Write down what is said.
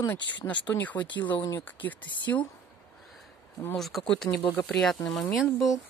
На что не хватило у нее каких-то сил. Может, какой-то неблагоприятный момент был.